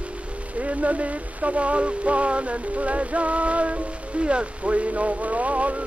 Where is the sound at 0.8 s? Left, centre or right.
Right.